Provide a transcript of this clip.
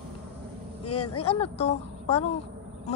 Ayan. Ay, ano to? Parang